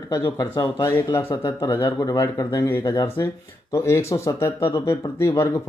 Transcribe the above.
का जो खर्चा होता है 1,77,000 को डिवाइड कर देंगे 1000 से, तो 177 रुपये प्रति वर्ग।